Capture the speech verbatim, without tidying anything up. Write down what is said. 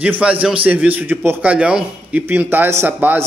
De fazer um serviço de porcalhão e pintar essa base.